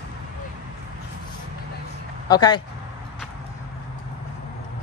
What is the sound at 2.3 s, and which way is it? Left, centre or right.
Speech, centre.